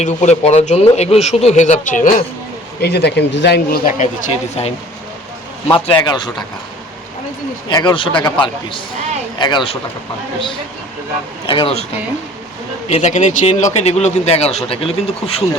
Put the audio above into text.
এর উপরে পরার জন্য এগুলো শুধু হেজাব চেন। হ্যাঁ, এই যে দেখেন ডিজাইনগুলো দেখাই দিচ্ছি, এই ডিজাইন মাত্র 1100 টাকা, 1100 টাকা পার পিস, 1100 টাকা পার পিস, 1100 টাকা। এই দেখেন এই চেন লকেট, এগুলো কিন্তু 1100 টাকা, এগুলো কিন্তু খুব সুন্দর।